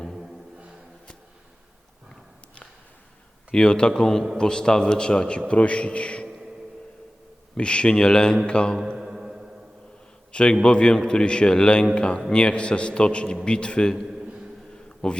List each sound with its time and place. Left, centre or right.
3.5 s a man's voice: centre
7.5 s a man's voice: centre
9.0 s music: centre
10.3 s a man's voice: centre
15.0 s a man's voice: centre